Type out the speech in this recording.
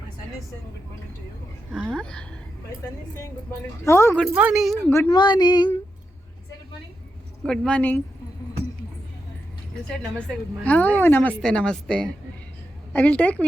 My son is saying good morning to you. My son is saying good morning to you. Oh, good morning, good morning. Say good morning. Good morning. You said namaste, good morning. Oh, namaste, namaste. I will take.